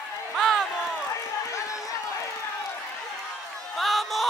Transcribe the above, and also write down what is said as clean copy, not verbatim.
¡Vamos! ¡Vamos!